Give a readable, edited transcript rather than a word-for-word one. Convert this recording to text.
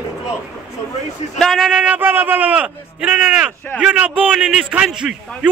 No, no, no, no, brother, brother, brother. No, no, no. You're not born in this country. You